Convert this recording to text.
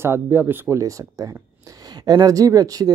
साथ भी आप इसको ले सकते हैं। एनर्जी भी अच्छी।